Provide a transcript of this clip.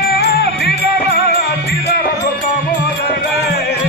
Sridhara Sridhara Damodara.